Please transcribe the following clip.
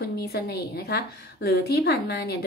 มีเสน่ห์นะคะ หรือที่ผ่านมาเนี่ย